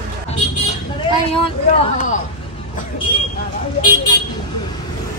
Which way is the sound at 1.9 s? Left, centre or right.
Left.